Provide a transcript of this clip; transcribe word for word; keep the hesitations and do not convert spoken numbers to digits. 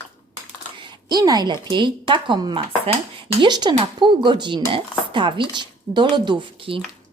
I najlepiej taką masę jeszcze na pół godziny wstawić do lodówki.